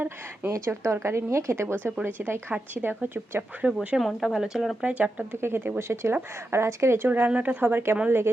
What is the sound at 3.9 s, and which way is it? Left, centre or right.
Speech, centre.